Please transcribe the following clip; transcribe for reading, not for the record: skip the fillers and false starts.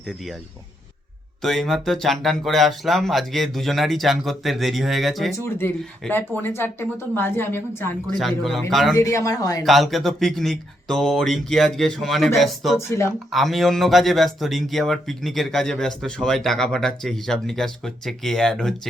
দিয়ে আসবো। তো এইমাত্র চান টান করে আসলাম। আজকে দুজনারই চান করতে দেরি হয়ে গেছে। প্রচুর দেরি, প্রায় 3:45 মতন বাজে। আমি এখন চান করে বেরোলাম। চান করলাম, কারণ দেরি আমার হয় না। কালকে তো পিকনিক, তো রিঙ্কি আজকে সমানে ব্যস্ত ছিলাম। আমি অন্য কাজে ব্যস্ত, রিঙ্কি আবার পিকনিকের কাজে ব্যস্ত। সবাই টাকা পাঠাচ্ছে, হিসাব নিকাশ করছে, কে অ্যাড হচ্ছে।